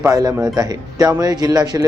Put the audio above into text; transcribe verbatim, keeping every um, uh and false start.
पाहायला मिळत आहे. त्यामुळे जिल्हा शल्य.